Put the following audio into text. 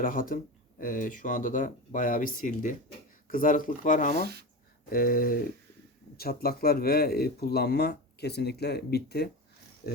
Rahatım. Şu anda da bayağı bir sildi. Kızarıklık var ama çatlaklar ve pullanma kesinlikle bitti.